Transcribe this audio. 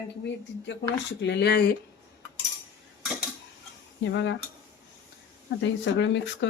की मी तिच्याकडूनच शिकलेले आहे. हे बघा, आता हे सगळं मिक्स.